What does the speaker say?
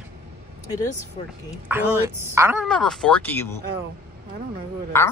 It is Forky. I don't remember Forky. Oh, I don't know who it is.